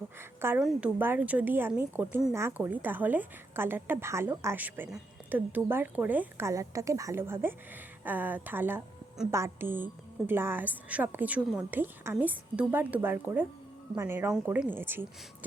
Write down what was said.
কারণ দুবার যদি আমি কোটিং না করি তাহলে কালারটা ভালো আসবে না। তো দুবার করে কালারটাকে ভালোভাবে থালা, বাটি, গ্লাস সব কিছুর মধ্যেই আমি দুবার দুবার করে মানে রং করে নিয়েছি।